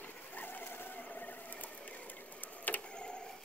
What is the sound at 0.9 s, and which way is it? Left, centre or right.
Vehicle, left.